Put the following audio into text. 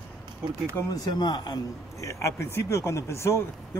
Porque, ¿cómo se llama? Al principio, cuando empezó, yo